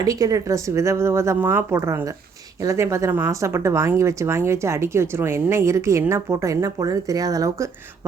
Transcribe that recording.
அடிக்கடி ட்ரெஸ் வித விதமாக போடுறாங்க. எல்லாத்தையும் பார்த்து நம்ம ஆசைப்பட்டு வாங்கி வச்சு வாங்கி வச்சு அடுக்கி வச்சுருவோம். என்ன இருக்குது, என்ன போட்டோம், என்ன போடலன்னு தெரியாத அளவுக்கு.